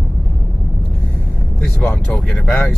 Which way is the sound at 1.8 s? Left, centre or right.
Centre.